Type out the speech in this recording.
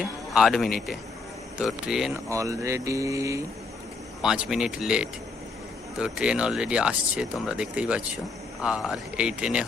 8 মিনিটে। তো train already 5 minute late. তো ট্রেন অলরেডি আসছে, তোমরা দেখতেই পাচ্ছ। আর এই ট্রেনে।